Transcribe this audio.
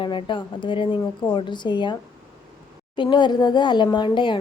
കേട്ടോ. അതുവരെ നിങ്ങൾക്ക് ഓർഡർ ചെയ്യാം. പിന്നെ വരുന്നത് അലമാണ്ടയാണ്.